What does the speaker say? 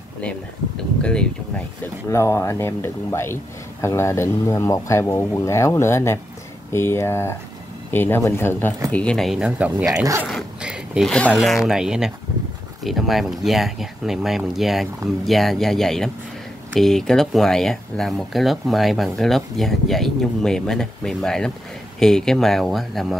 Anh em nè, đựng cái liều trong này, đựng lo anh em, đựng bẫy hoặc là đựng một hai bộ quần áo nữa anh em. Thì nó bình thường thôi. Thì cái này nó rộng rãi lắm. Thì cái ba lô này anh em thì nó may bằng da nha, cái này may bằng da, da dày lắm. Thì cái lớp ngoài á là một cái lớp may bằng cái lớp da dãy nhung mềm á nè, mềm mại lắm. Thì cái màu á là màu.